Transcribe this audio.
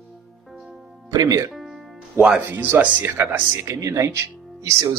Primeiro, o aviso acerca da seca iminente e seus